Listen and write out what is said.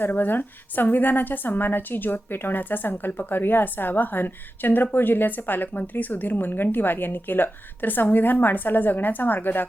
सर्वजण संविधानाच्या सन्मानाची ज्योत पेटवण्याचा संकल्प करूया, असं आवाहन चंद्रपूर जिल्ह्याचे पालकमंत्री सुधीर मुनगंटीवार यांनी केलं. तर संविधान माणसाला जगण्याचा मार्ग.